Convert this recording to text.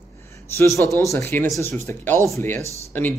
Soos wat ons in Genesis hoofstuk 11 lees, in die